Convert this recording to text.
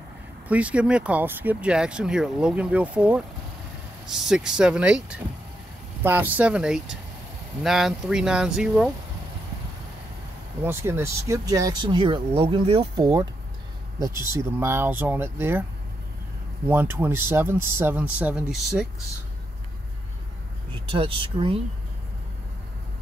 Please give me a call, Skip Jackson here at Loganville Ford, 678-578-9390. Once again, that's Skip Jackson here at Loganville Ford. Let you see the miles on it there. 127,776. There's a touch screen.